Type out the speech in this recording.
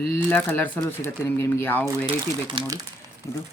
ಎಲ್ಲ ಕಲರ್ಸಲ್ಲೂ ಸಿಗುತ್ತೆ ನಿಮಗೆ. ನಿಮಗೆ ಯಾವ ವೆರೈಟಿ ಬೇಕು ನೋಡಿ ಇದು.